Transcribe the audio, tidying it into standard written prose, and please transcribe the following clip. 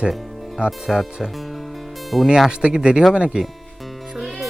আচ্ছা আচ্ছা, উনি আসতে কি দেরি হবে নাকি?